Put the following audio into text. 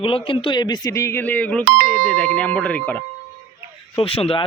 এগুলো কিন্তু ABCD গেলে এগুলো কিন্তু এদের দেখেন এমব্রয়ডারি করা, খুব সুন্দর।